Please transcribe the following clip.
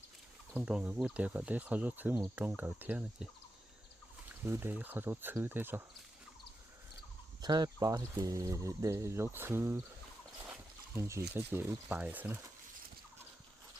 Phauj nrog nkawd kuj tias kom de qho zaub txhwb mus rau nkawd thiab no ces wb de ib qho zaub txhwb thiab tso. Tshaib plab thiab ces de zaub txhwb me ntsis thiab ces wb pais xwb na.